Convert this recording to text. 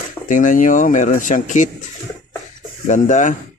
Tingnan nyo, meron siyang kit. Ganda.